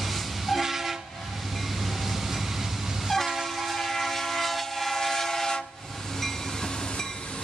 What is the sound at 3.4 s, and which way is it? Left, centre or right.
Train, centre.